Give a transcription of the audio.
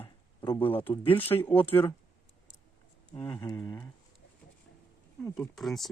Робила тут більший отвір. Угу. Ну, тут, в принципі,